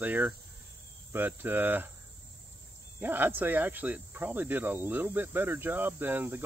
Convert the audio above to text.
There, but yeah, I'd say actually it probably did a little bit better job than the